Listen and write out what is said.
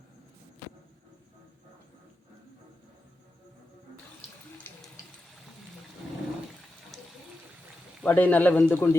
வடை நல்லா வெந்து கொண்டு.